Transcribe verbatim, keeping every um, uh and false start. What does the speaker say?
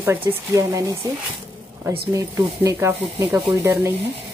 Purchase किया है मैंने इसे और इसमें टूटने का फूटने का कोई डर नहीं है।